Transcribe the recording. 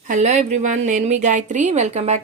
Hello everyone, నేను మీ Gayatri. Welcome back.